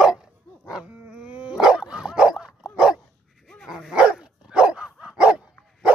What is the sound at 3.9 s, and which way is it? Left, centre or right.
Dog, centre.